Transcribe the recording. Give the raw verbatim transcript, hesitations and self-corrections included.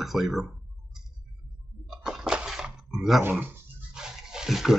Flavor. That one is good.